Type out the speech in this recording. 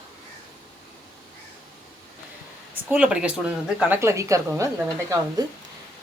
ஸ்கூலில் படிக்கிற ஸ்டூடெண்ட் வந்து கணக்கில் வீக்காக இருக்கவங்க இந்த வெண்டைக்காய் வந்து.